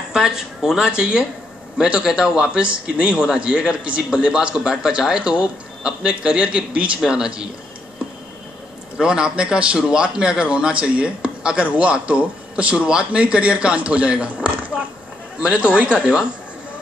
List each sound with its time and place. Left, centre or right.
0.1 s a man's voice: centre
8.9 s a man's voice: centre